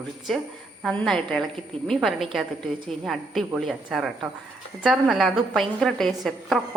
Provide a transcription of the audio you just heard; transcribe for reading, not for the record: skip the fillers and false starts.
ഒഴിച്ച് നന്നായിട്ട് ഇളക്കി തിരുമ്മി ഭരണിക്കകത്തിട്ട് വെച്ച് കഴിഞ്ഞാൽ അടിപൊളി അച്ചാർ കേട്ടോ. അച്ചാറെന്നല്ല, അത് ഭയങ്കര ടേസ്റ്റ്. എത്ര